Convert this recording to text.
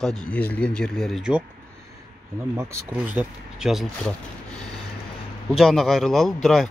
Эзилген жерлери жок. Жана Макс Круз деп жазылып турат. Бул жагына кайрылалы. Драйв.